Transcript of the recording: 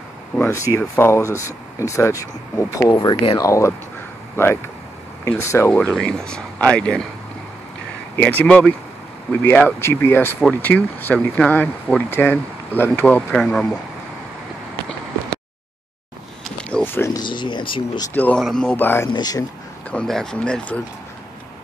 We're going to see if it follows us and such. We'll pull over again all up like in the Sellwood arenas. Alright then. Yancey Moby. We be out. GPS 42, 79, 4010, 1112 Paranormal. Hello friends, this is Yancey. We're still on a mobile mission, coming back from Medford.